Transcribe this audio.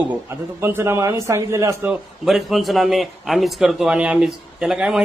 आता तो पंचनामा आम्हीच सांगितलेला असतो, बरेच पंचनामे आम्हीच करतो आणि आम्हीच त्याला काय माहिती.